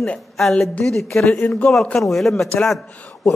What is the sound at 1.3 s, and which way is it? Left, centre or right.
Speech, left.